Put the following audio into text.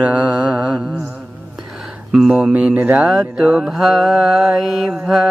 মুমিনরা তো ভাই।